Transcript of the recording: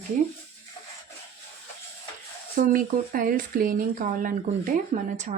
so మీకు tiles cleaning కావాలనుకుంటే మన